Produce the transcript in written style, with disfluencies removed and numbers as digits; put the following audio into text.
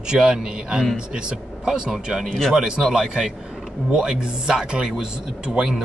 Journey, and it's a personal journey as well. It's not like, hey, what exactly was Dwayne The